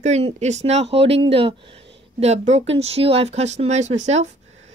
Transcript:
Is now holding the broken shield I've customized myself.